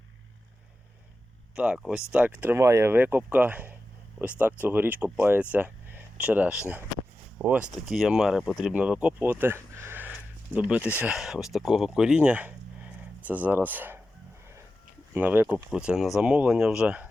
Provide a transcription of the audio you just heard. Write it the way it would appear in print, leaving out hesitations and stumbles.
Так, ось так триває викопка. Ось так цьогоріч копається черешня. Ось такі ямари потрібно викопувати, добитися ось такого коріння. Це зараз на викопку, це на замовлення вже.